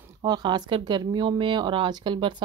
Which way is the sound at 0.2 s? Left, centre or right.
Centre.